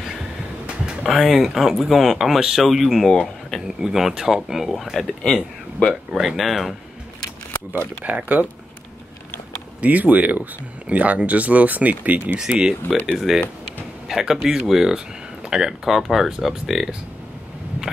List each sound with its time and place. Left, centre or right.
1.0 s speech: centre
5.2 s speech: centre
6.2 s speech: centre
8.0 s speech: right
9.8 s speech: right
12.4 s speech: centre